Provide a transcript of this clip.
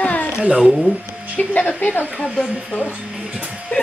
Hello. You've never been on camera before.